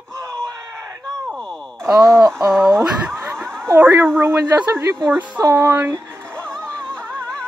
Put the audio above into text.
Uh-oh. Mario ruins SMG4's song.